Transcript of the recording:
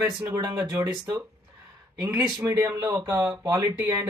అఫైర్స్ని కూడా జోడిస్తూ ఇంగ్లీష్ మీడియంలో ఒక పాలిటీ అండ్